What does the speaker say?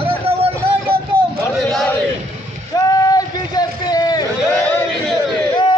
నరేంద్ర మోడీ నాయకత్వం. జై బీజేపీ.